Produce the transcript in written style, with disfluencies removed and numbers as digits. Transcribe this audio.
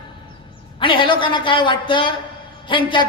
आणि ह्या लोकांना काय वाटतं, ह्यांच्या.